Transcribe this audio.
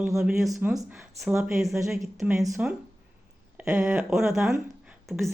Da biliyorsunuz Sıla Peyzaj'a gittim en son. Oradan bu güzel.